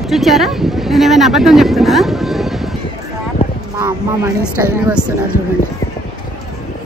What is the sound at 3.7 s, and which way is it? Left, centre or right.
Speech, centre.